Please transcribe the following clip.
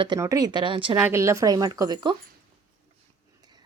ನೋಡಿರಿ, ಈ ಥರ ಚೆನ್ನಾಗೆಲ್ಲ ಫ್ರೈ ಮಾಡ್ಕೋಬೇಕು.